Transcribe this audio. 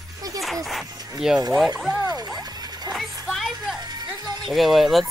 Look at this. Yo, what? Row. There's 5 rows. There's only. Okay, wait. Let's.